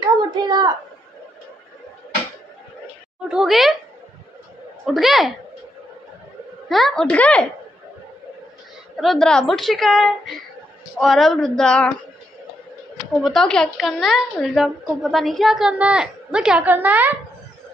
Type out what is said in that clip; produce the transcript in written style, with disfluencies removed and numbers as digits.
कब उठेगा? उठोगे? उठ गए? हाँ उठ गए। रुद्रा उठ चुका है और अब रुद्रा को बताओ क्या करना है। रुद्रा को पता नहीं क्या करना है, तो क्या करना है?